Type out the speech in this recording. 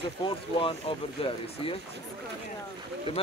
The fourth one over there, you see it?